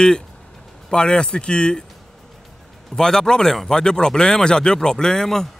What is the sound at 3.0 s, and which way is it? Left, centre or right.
A man's voice, centre.